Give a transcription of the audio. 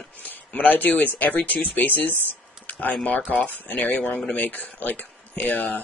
And what I do is every 2 spaces, I mark off an area where I'm going to make like a